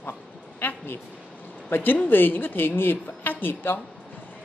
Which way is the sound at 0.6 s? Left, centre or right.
Left.